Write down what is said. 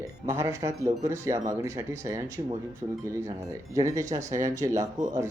महाराष्ट्रात लवकरच या मागणीसाठी सह्यांची मोहीम सुरू केली जाणार आहे. जनतेच्या सह्यांचे लाखो अर्ज.